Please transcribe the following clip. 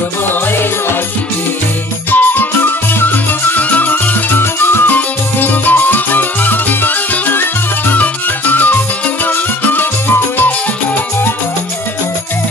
دموع العاشقين.